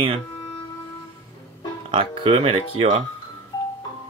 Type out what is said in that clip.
A câmera aqui, ó.